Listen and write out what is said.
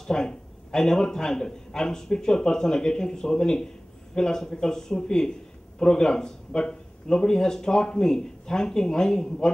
Time. I never thanked. I'm a spiritual person. I get into so many philosophical Sufi programs, but nobody has taught me thanking my body.